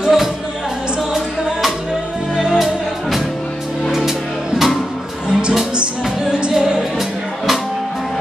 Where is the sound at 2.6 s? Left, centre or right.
Centre.